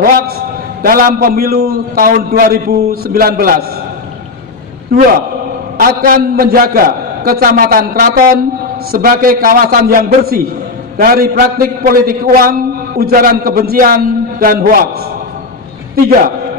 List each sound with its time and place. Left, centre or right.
0.8 s a man's voice: right
5.8 s a man's voice: right